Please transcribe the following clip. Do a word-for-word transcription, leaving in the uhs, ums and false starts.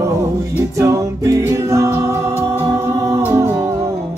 You don't belong.